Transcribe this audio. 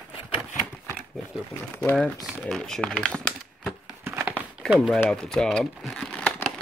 Lift open the flaps, and it should just come right out the top.